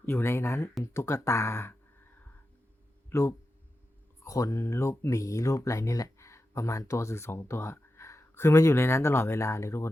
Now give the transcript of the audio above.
อยู่ในนั้นเป็นตุ๊กตา รูป คนรูปหมีรูปอะไรนี่แหละ ประมาณตัวหรือสองตัว คือมันอยู่ในนั้นตลอดเวลาเลยทุกคน